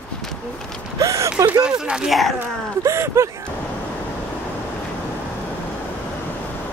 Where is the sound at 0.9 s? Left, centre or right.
Right.